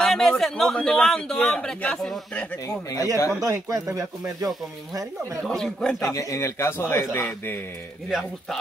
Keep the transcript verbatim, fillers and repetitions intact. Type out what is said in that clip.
Me dice, no, no ando hambre casi. Ayer con dos cincuenta voy a comer yo con mi mujer y no me dos cincuenta. En, en el caso de... de, de, y le ha gustado.